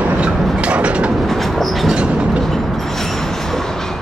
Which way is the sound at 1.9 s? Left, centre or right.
Centre.